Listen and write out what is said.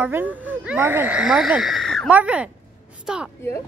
Marvin, Marvin, Marvin, Marvin! Stop. Yeah?